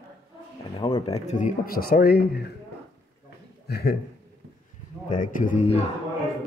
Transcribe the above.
And now we're back to the, oops, sorry. Back to the